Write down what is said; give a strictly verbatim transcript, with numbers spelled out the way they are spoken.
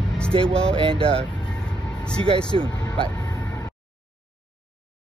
Stay well, and, uh, see you guys soon. Bye.